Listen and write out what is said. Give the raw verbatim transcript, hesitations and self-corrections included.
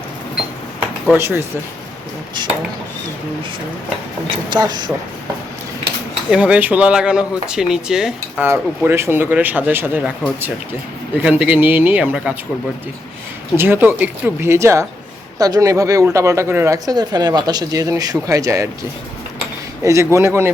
কয়শো হয়েছে? একশো, দুইশো, তিনশো, চারশো। এভাবে শোলা লাগানো হচ্ছে নিচে, আর উপরে সুন্দর করে সাজায় সাজায় রাখা হচ্ছে আর কি। এখান থেকে নিয়ে নিয়ে আমরা কাজ করবো আর কি। যেহেতু একটু ভেজা, তার জন্য এভাবে উল্টাপাল্টা করে রাখছে যে ফ্যানের বাতাসে যে যেন শুকায় যায় আর কি। এই যে গনে গনে।